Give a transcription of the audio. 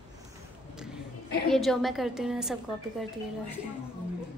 ये जो मैं करती हूँ ना सब कॉपी करती है लड़की।